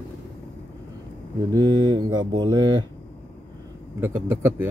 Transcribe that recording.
Jadi nggak boleh deket-deket ya.